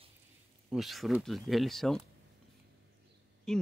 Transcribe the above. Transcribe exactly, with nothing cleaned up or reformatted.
Os frutos dele são